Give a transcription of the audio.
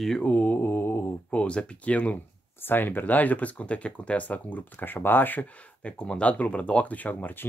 O Zé Pequeno sai em liberdade, depois o que acontece lá com o grupo do Caixa Baixa, né, comandado pelo Braddock, do Thiago Martins.